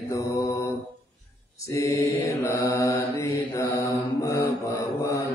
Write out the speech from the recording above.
Sīlādidhammapavarāsayakāyacitto,